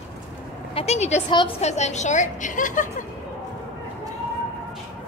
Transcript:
I think it just helps because I'm short.